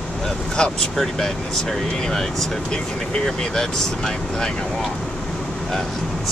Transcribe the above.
The cops pretty bad in this area anyway, so if you can hear me, that's the main thing I want.